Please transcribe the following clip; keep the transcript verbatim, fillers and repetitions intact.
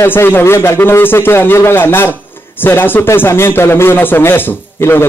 El seis de noviembre, algunos dicen que Daniel va a ganar. Serán sus pensamientos, los míos no son esos. Y los de